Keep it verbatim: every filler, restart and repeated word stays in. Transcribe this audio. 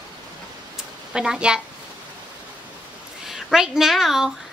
But not yet. Right now,